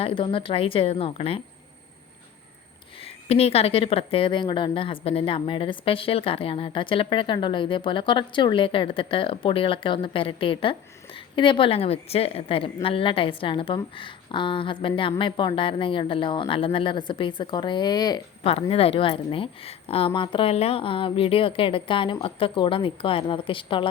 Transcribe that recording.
ഇതൊന്ന് ട്രൈ ചെയ്ത് നോക്കണേ. പിന്നെ ഈ കറിക്കൊരു പ്രത്യേകതയും കൂടെ ഉണ്ട്. ഹസ്ബൻഡിന്റെ അമ്മയുടെ ഒരു സ്പെഷ്യൽ കറിയാണ് കേട്ടോ. ചിലപ്പോഴൊക്കെ ഉണ്ടല്ലോ ഇതേപോലെ കുറച്ച് ഉള്ളിയൊക്കെ എടുത്തിട്ട് പൊടികളൊക്കെ ഒന്ന് പുരട്ടിയിട്ട് ഇതേപോലെ അങ്ങ് വെച്ച് തരും. നല്ല ടേസ്റ്റാണ്. ഇപ്പം ഹസ്ബൻഡിന്റെ അമ്മ ഇപ്പോൾ ഉണ്ടായിരുന്നെങ്കിൽ ഉണ്ടല്ലോ നല്ല നല്ല റെസിപ്പീസ് കുറേ പറഞ്ഞു തരുമായിരുന്നേ. മാത്രമല്ല വീഡിയോ ഒക്കെ എടുക്കാനും ഒക്കെ കൂടെ നിൽക്കുമായിരുന്നു. അതൊക്കെ ഇഷ്ടമുള്ള.